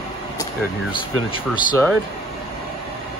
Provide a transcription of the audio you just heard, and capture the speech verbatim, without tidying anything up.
And here's finished first side.